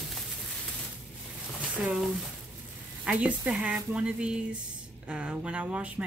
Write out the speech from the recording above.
So I used to have one of these when I washed my